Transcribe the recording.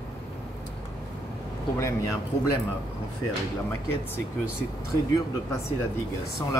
Il y a un problème en fait avec la maquette, c'est que c'est très dur de passer la digue. Sans la